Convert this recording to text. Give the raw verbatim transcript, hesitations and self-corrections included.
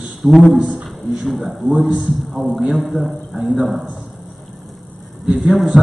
Gestores e julgadores aumenta ainda mais. Devemos